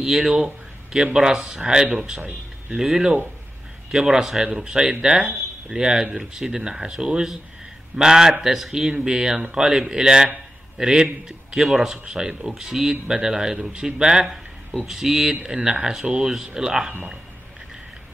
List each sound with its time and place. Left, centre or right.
0.0 s a man's voice: centre
2.8 s a man's voice: centre
14.2 s a sound: centre
14.9 s a man's voice: centre